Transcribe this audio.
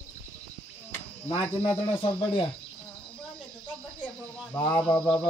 नाचे नाचना सब बढ़िया। वाह वाह वाह।